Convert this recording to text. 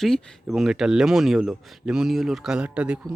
এবং এটা lemon yellow. Lemon ইয়েলোর কালারটা দেখুন।